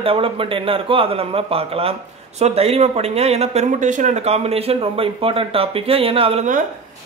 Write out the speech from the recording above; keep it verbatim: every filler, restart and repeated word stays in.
Development என்ன இருக்கோ அதை நம்ம பார்க்கலாம். ஸோ தைரியமாக படிங்க. ஏன்னா permutation and combination ரொம்ப இம்பார்ட்டன்ட் டாபிக். ஏன்னா அதில் தான்.